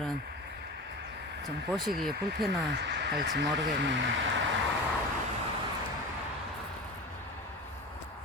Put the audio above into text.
좀 보시기에 불편할지 모르겠네요.